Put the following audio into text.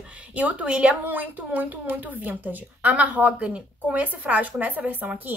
E o Twilly é muito, muito, muito vintage. A Mahogany, com esse frasco, nessa versão aqui,